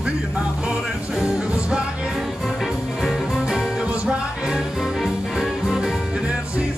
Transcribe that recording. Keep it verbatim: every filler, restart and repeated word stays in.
Me and my buddy too. It was rocking. It was rocking. You never see.